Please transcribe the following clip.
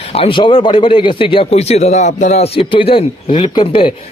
আমি সবার বাড়ি বাড়ি গেছি, গিয়া কইছি দাদা আপনারা শিফট হয়ে যান রিলিফ ক্যাম্পে।